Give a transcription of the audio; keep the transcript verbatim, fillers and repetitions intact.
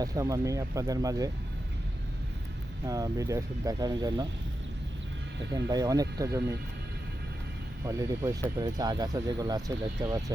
আসলাম আমি আপনাদের মাঝে ভিডিও শুট দেখানোর জন্য। দেখেন ভাই, অনেকটা জমি অলরেডি পরিষ্কার করেছে, আগাছা যেগুলো আছে দেখতে পাচ্ছেন।